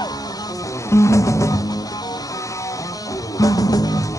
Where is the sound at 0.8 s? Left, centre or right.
Left.